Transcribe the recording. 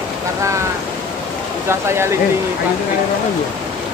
Karena sudah saya lindungi plastik.